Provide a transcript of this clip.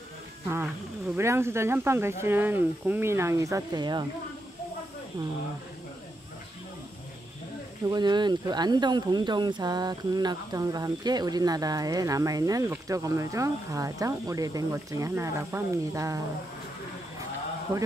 아, 무량수전 현판 글씨는 공민왕이 썼대요. 이거는 그 안동 봉정사 극락전과 함께 우리나라에 남아있는 목조 건물 중 가장 오래된 것 중에 하나라고 합니다. 고려.